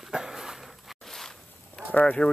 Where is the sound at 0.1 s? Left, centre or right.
Centre.